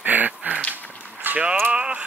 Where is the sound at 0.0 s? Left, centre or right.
Right.